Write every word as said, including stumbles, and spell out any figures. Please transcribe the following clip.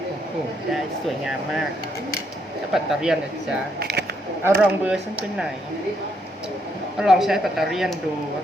โอ้โหได้สวยงามมาก แล้วปัตตาเลี่ยนนะจ๊ะ เอารองเบอร์ฉันไปไหน เอาลองใช้ปัตตาเลี่ยนดู